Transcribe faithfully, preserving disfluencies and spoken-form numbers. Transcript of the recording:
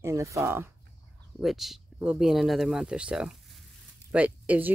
in the fall, which will be in another month or so. But as you